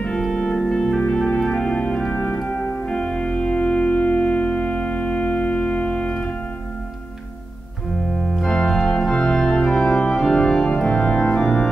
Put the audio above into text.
(no speech)